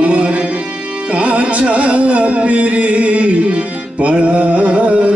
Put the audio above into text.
আমার কাঁচা পিরি পাড়া।